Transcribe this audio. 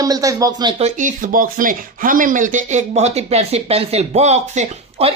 मिलता है इस बॉक्स में? तो इस बॉक्स में हमें मिलते एक बहुत ही प्यारी सी पेंसिल बॉक्स और।